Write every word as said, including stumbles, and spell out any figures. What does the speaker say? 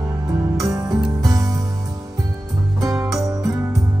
(no speech)